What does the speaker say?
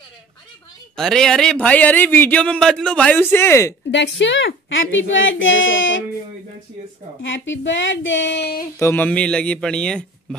अरे अरे भाई, अरे वीडियो में मत लो भाई उसे। Dakshu happy birthday, happy birthday. तो मम्मी लगी पड़ी है।